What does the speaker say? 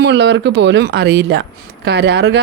ഉള്ളവർക്ക് പോലും അറിയില്ല. കരാറുകാർ.